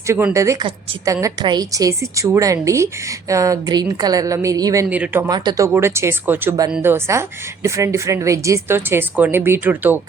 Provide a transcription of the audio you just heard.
ఉంటుంది. ఖచ్చితంగా ట్రై చేసి చూడండి. గ్రీన్ కలర్లో మీరు ఈవెన్ మీరు టొమాటోతో కూడా చేసుకోవచ్చు bun dosa. Different different వెజ్జెస్తో చేసుకోండి, బీట్రూట్తో.